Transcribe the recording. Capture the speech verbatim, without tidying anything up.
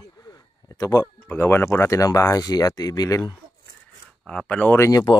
Ito po, pagawa na po natin ng bahay si Ate Evelyn. Ah, panoorin niyo po.